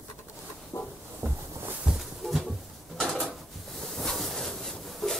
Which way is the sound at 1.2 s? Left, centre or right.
Right.